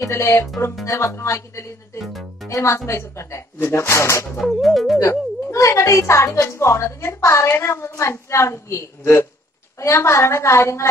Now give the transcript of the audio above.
എപ്പോഴും ഇങ്ങനെ പത്രം വായിക്കണ്ടല്ലേ ഇരുന്നിട്ട് അതിന് മാസം പൈസ കൊടുക്കണ്ടേ? നിങ്ങൾ എങ്ങോട്ടാ ഈ ചാടി കളിച്ച് പോണത്? ഞാൻ പറയണ നിങ്ങൾക്ക് മനസ്സിലാവണില്ലേ? ഞാൻ പറയണ കാര്യങ്ങൾ.